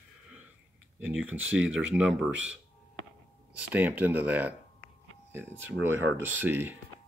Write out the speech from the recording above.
And you can see there's numbers stamped into that. It's really hard to see.